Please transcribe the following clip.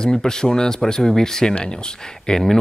Mil personas parece vivir 100 años. En